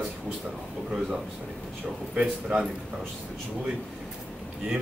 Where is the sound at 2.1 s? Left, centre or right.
Centre.